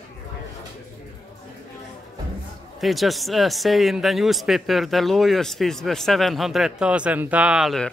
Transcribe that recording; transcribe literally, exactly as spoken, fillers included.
They just uh, say in the newspaper the lawyer's fees were seven hundred thousand dollars.